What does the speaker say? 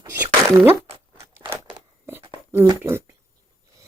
주셨거든요. 네, 미니뿅.